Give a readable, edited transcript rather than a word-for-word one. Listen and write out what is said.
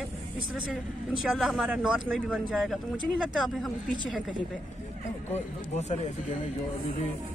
इस तरह से इंशाल्लाह हमारा नॉर्थ में भी बन जाएगा। तो मुझे नहीं लगता अभी हम पीछे हैं कहीं पे। बहुत सारे ऐसे गेम हैं जो अभी भी।